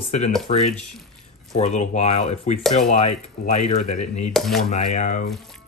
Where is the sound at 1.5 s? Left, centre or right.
Left.